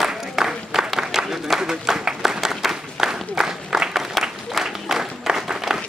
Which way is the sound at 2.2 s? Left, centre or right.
Centre.